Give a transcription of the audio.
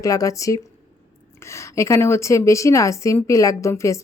লাগাচ্ছি। এখানে হচ্ছে বেশি না, সিম্পল একদম ফেস।